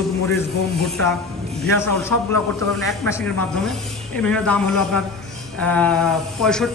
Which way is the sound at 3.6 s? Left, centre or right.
Centre.